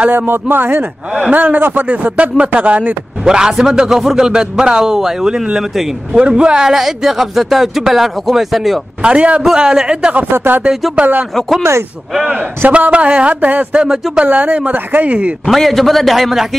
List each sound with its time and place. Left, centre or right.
0.3 s speech: right
1.1 s a man's voice: right
3.3 s a man's voice: centre
9.0 s a man's voice: right
9.4 s a man's voice: centre
10.3 s speech: right
11.0 s a man's voice: right
11.3 s speech: centre
12.4 s a man's voice: right
15.4 s speech: centre